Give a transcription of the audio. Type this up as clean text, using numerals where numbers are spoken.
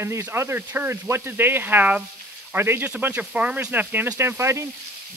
And these other turds, what do they have? Are they just a bunch of farmers in Afghanistan fighting?